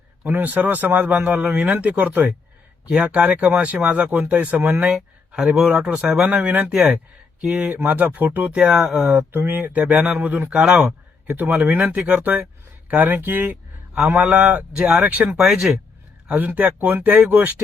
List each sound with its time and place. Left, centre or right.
0.3 s speech: right
4.9 s speech: centre
6.2 s speech: right
6.7 s speech: centre
7.4 s speech: right
11.3 s speech: right